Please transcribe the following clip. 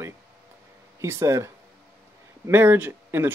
He said, "Marriage in the